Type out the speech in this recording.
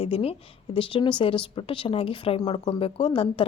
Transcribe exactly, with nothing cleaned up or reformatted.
ಇದ್ದೀನಿ. ಇದಿಷ್ಟನ್ನು ಸೇರಿಸ್ಬಿಟ್ಟು ಚೆನ್ನಾಗಿ ಫ್ರೈ ಮಾಡ್ಕೊಬೇಕು. ನಂತರ.